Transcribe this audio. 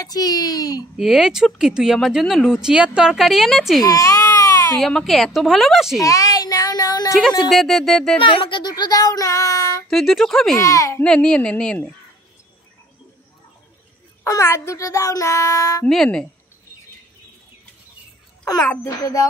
এ ছুটকি, তুই আমার জন্য লুচি আর তরকারি এনেছিস? তুই আমাকে এত ভালোবাসিস? ঠিক আছে, দে দে দে দে দে। আমাকে দুটো দাও না। তুই দুটো খাবি? নে, নিয়ে নে, নিয়ে নে। আমার দুটো দাও না। নিয়ে নে। আমার দুটো দাও।